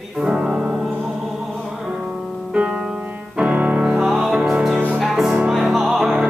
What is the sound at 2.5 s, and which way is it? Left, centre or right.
Music, right.